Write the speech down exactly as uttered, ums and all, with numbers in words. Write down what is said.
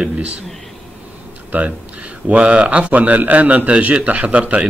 إبليس. طيب، وعفوا، الآن أنت جئت حضرت.